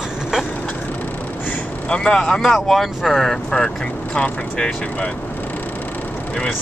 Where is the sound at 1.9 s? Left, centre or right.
Centre.